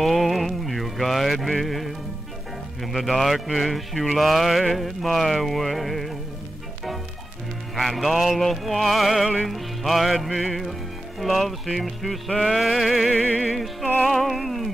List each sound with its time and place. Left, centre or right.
0.0 s music: centre
7.7 s music: centre
13.1 s music: centre
13.5 s music: centre